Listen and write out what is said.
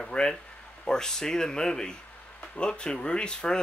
Read or see the movie. Look to Rudy's further.